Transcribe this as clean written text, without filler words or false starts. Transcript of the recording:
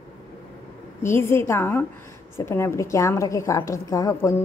Easy தான். So இப்போ நான் இப்படி கேமராக்கே காட்டுறதுக்காக கொஞ்சம்.